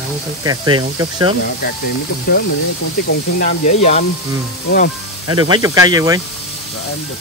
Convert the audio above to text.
Ông kẹt tiền ông chốt sớm. Dạ, kẹt tiền mới chốt sớm mình chứ còn Xuân Nam dễ gì anh. Ừ. Đúng không? Em được mấy chục cây vậy Huy? Dạ, em được.